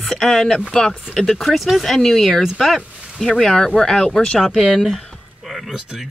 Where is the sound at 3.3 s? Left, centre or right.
Centre.